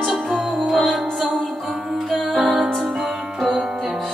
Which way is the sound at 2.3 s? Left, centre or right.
Centre.